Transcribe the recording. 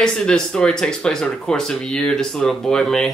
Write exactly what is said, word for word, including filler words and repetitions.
Basically, this story takes place over the course of a year. This little boy, man,